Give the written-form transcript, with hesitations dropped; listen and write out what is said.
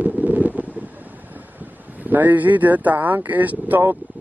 Nou, je ziet het, de hank is tot.